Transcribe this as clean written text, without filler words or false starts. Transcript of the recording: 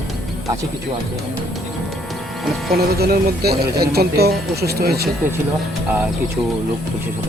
আছে, কিছু আছে এখানে। মানে 15 জনের মধ্যে 15 জনের একজন তো অসুস্থ হয়েছে। অসুস্থ ছিল, আর কিছু লোক পুলিশের সাথে।